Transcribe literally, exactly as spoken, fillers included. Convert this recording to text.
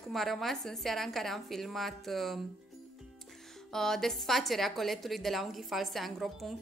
Cum a rămas în seara în care am filmat uh, uh, desfacerea coletului de la unghii false angro punct.